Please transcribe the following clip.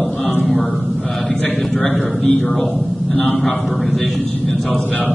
Or executive director of BGirl, a nonprofit organization she's going to tell us about.